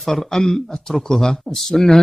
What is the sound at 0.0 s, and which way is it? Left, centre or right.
Speech, centre.